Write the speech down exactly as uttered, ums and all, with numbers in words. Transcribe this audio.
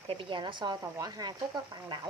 Thì bây giờ nó sôi tầm khoảng hai phút các bạn đảo.